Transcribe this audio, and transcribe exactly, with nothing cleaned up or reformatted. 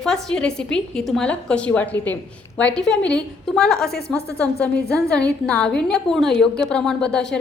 ब्रेकफास्टची recipe ही तुम्हाला कशी वाटली ते. वायटी फॅमिली, तुम्हाला असेच मस्त चमचमीत, झणझणीत, नाविन्यपूर्ण, योग्य प्रमाणबद्ध असे.